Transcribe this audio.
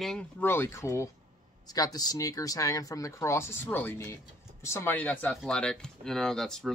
Really cool. It's got the sneakers hanging from the cross. It's really neat. For somebody that's athletic, you know, that's